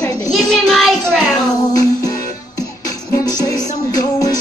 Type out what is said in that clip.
Give me my crown.